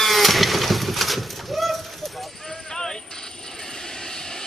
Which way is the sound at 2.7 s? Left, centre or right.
Left.